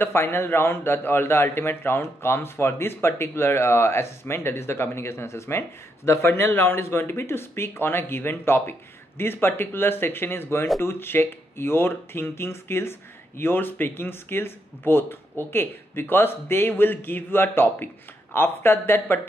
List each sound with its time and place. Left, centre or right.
0.0 s a man's voice: left